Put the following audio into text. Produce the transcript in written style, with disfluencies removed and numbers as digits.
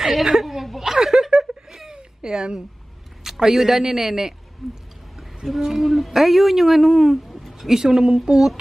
Ayan ang bumubuka. Ayan. Ayuda ni Nene. Ayun yung ano. Isaw naman puto.